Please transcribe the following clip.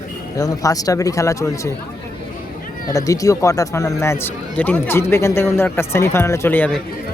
এবং ফার্স্ট হাফেরই খেলা চলছে। এটা দ্বিতীয় quarter final match, যে টিম জিতবে এখান থেকে কিন্তু একটা সেমিফাইনালে চলে যাবে।